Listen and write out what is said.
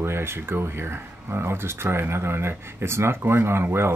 Way I should go here. I'll just try another one there. It's not going on well.